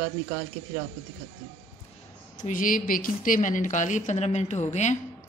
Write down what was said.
बाद निकाल के फिर आपको दिखाती हूँ। तो ये बेकिंग ट्रे मैंने निकाली है, 15 मिनट हो गए हैं।